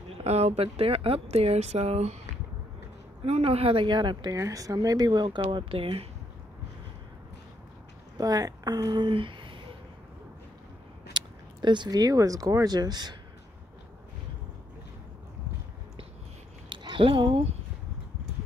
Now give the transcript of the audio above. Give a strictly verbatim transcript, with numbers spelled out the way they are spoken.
Oh, but they're up there, so I don't know how they got up there. So maybe we'll go up there. But, um, this view is gorgeous. Hello.